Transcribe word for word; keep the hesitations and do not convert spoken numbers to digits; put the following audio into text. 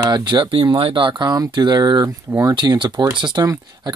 Uh, jetbeam light dot com through their warranty and support system. I